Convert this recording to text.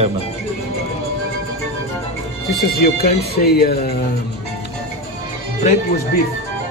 This is, you can say, bread with beef.